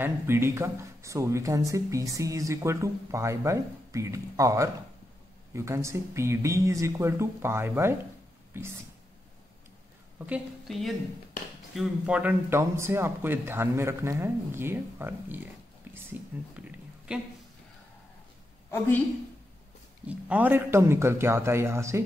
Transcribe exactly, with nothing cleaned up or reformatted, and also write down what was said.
And P D का। So we can say P C is equal to pi by P D और you can say P D is equal to pi by P C. Okay, तो ये few important terms है, आपको ये ध्यान में रखना है, ये और ये P C and P D. Okay, अभी और एक टर्म निकल के आता है यहाँ से।